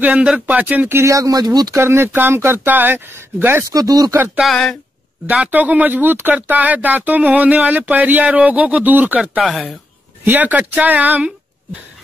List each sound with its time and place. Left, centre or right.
0.0 s speech: centre
1.0 s speech: right
1.8 s speech: right
3.7 s speech: right
4.4 s speech: centre
5.3 s speech: right
9.4 s speech: centre
10.2 s speech: right